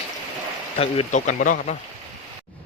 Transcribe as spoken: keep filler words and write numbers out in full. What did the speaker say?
ทางอื่นตกกันบ่เนาะครับเนาะ